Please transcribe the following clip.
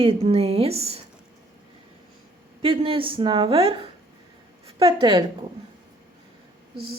Під низ наверх в петельку.